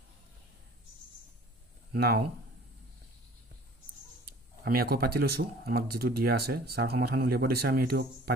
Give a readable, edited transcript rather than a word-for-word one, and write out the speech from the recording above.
নাও আমি আকৌ পাতি লৈছোঁ, আমাক যিটো দিয়া আছে, যাৰ সমাধান উলিয়াব দিছে, আমি এইটো।